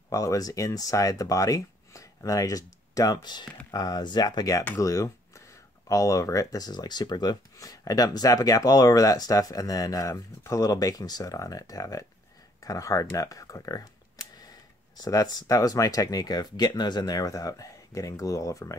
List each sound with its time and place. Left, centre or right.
0.1 s speech: left
4.7 s speech: left
7.5 s speech: left
15.0 s speech: left
17.1 s speech: left